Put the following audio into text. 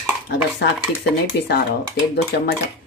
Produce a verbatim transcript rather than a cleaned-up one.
अगर साग ठीक से नहीं पिसा रहा हो तो एक दो चम्मच।